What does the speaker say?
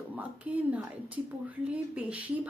তোমাকে নাইটি পরলে বেশি।